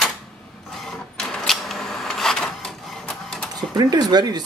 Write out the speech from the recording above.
So printer is very